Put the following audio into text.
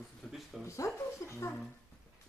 50 тисяч? 50 тисяч, так. Мгм.